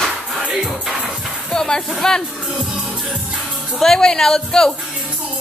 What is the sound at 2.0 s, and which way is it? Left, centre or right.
Speech, centre.